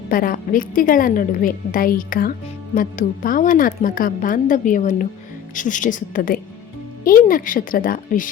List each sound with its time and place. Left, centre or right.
0.1 s speech: left